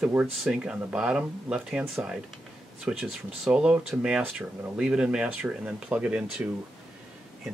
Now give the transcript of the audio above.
The word sync on the bottom left-hand side switches from solo to master. I'm going to leave it in master and then plug it into